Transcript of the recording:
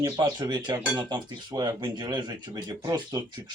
Nie patrzę, wiecie, jak ona tam w tych słojach będzie leżeć, czy będzie prosto, czy